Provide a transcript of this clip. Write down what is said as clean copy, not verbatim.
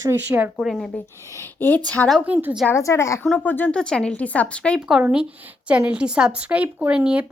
Share করে নেবে। এছাড়াও কিন্তু যারা যারা এখনও পর্যন্ত চ্যানেলটি সাবস্ক্রাইব করনি, চ্যানেলটি সাবস্ক্রাইব করে নিয়ে।